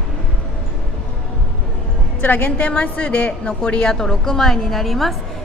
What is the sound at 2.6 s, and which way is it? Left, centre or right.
Speech, left.